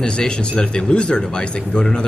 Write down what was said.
Organization so that if they lose their device, they can go to another.